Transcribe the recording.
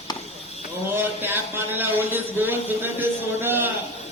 हो, टॅप मारलेला. Old is gold, जुनं ते सोनं.